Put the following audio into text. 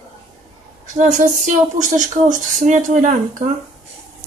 Šta sad si opuštaš kao što sam ja tvoj radnik, a?